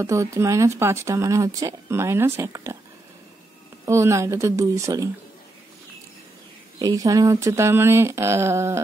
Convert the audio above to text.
কত হচ্ছে? মাইনাস 5টা মানে হচ্ছে মাইনাস 1টা। ও না, এটা তো 2, সরি। এইখানে হচ্ছে তার মানে।